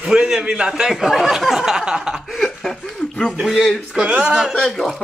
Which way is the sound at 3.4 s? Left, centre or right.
Centre.